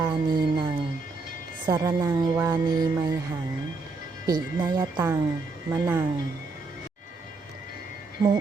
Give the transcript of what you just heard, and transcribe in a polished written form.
านีนัง สรณังวาณีไมหัง ปินยตัง มะนัง มุ